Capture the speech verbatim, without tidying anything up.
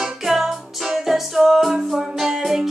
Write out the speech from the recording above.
Go to the store for medication.